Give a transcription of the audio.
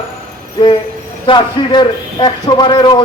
যে চার্জশিটের 100 বারেরও।